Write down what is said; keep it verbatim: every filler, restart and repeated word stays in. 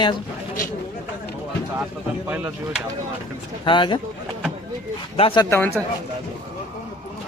अजून? पहिलाच दिवस आहे आपला मार्केट. हा का? दहा सत्तावन्नचा.